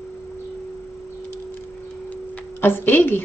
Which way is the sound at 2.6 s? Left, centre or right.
Left.